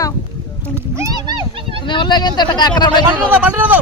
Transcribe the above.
তুমি আমার লাগে একটা কাঁকড়া।